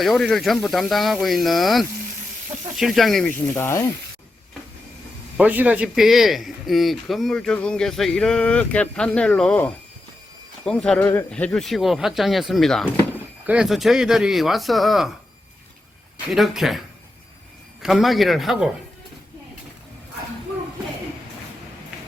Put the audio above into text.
요리를 전부 담당하고 있는 실장님이십니다. 보시다시피 이 건물주분께서 이렇게 판넬로 공사를 해주시고 확장했습니다. 그래서 저희들이 와서 이렇게 칸막이를 하고.